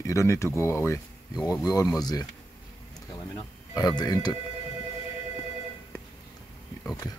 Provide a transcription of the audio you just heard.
You don't need to go away. We're almost there. Okay, let me know. I have the inter. Okay.